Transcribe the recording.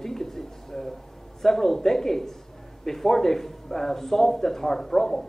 Think it's several decades before they've solved that hard problem.